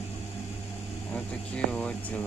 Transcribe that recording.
Вот такие вот дела.